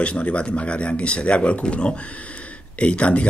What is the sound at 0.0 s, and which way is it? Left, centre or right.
Speech, left.